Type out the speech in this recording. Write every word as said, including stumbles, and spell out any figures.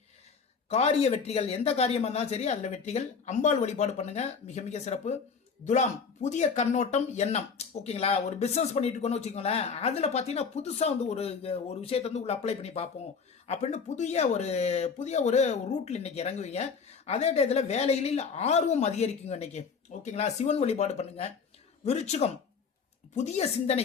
காரிய வெற்றிகள், எந்த காரியமாக இருந்தாலும் சரி அதில் வெற்றிகள். அம்பாள் வழிபாடு பண்ணுங்க, மிக மிக சிறப்பு. துலாம், புதிய கண்ணோட்டம், எண்ணம். ஓகேங்களா? ஒரு பிஸ்னஸ் பண்ணிட்டு இருக்கோம்னு வச்சுக்கோங்களேன், அதில் பார்த்தீங்கன்னா புதுசாக வந்து ஒரு ஒரு விஷயத்தை வந்து உள்ள அப்ளை பண்ணி பார்ப்போம் அப்படின்னு புதிய ஒரு புதிய ஒரு ரூட்டில் இன்னைக்கு இறங்குவீங்க. அதே டயத்தில் வேலைகளில் ஆர்வம் அதிகரிக்குங்க இன்னைக்கு. ஓகேங்களா? சிவன் வழிபாடு பண்ணுங்க. விருச்சிகம், புதிய சிந்தனை.